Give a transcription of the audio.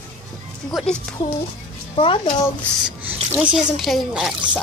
We've got this pool for our dogs. Macy hasn't played in that, so.